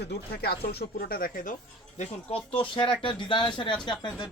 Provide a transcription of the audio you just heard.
দূর থেকে আঁচল সহ পুরোটা দেখাই দাও। দেখুন কত সেরা একটা ডিজাইনের শাড়ি আজকে আপনাদের।